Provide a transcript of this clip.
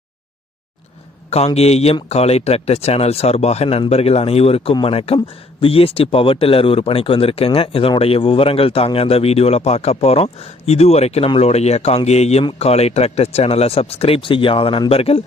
காங்கேயம் காலை tractor channel சார்பாக நண்பர்கள் அனைவருக்கும் வணக்கம். VST power tiller விற்பனைக்கு வந்திருக்குங்க. இதனுடைய விவரங்கள் தாங்க அந்த வீடியோவில் பார்க்க போகிறோம். இதுவரைக்கும் நம்மளுடைய காங்கேயம் காலை டிராக்டர் சேனலை சப்ஸ்கிரைப் செய்யாத நண்பர்கள்